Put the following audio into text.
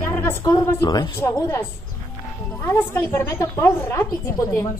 Llargues corbes i ¿Lo ves? Punxegudes. Ales que li permeten vols ràpids i potents.